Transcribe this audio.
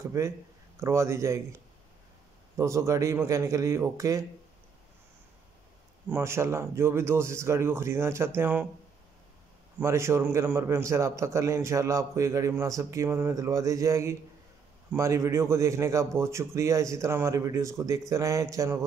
पे करवा दी जाएगी। दोस्तों, गाड़ी मैकेनिकली ओके माशाल्लाह। जो भी दोस्त इस गाड़ी को ख़रीदना चाहते हो, हमारे शोरूम के नंबर पे हमसे राब्ता कर लें। इंशाअल्लाह आपको ये गाड़ी मुनासिब कीमत में दिलवा दी जाएगी। हमारी वीडियो को देखने का बहुत शुक्रिया। इसी तरह हमारी वीडियोस को देखते रहें, चैनल को।